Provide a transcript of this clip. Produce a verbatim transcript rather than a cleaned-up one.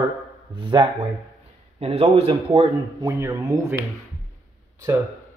That way. And it's always important when you're moving to